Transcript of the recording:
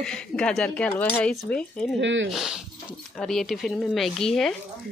गाजर के हलवा है इसमें, है नहीं? और ये टिफिन में मैगी है।